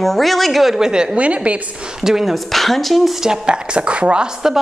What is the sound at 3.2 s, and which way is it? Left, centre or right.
Speech, centre.